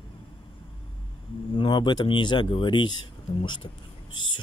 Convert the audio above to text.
Но об этом нельзя говорить, потому что все,